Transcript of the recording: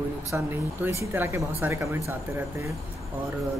नुकसान नहीं। तो इसी तरह के बहुत सारे कमेंट्स आते रहते हैं और।